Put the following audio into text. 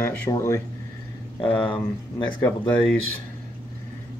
That shortly, next couple days.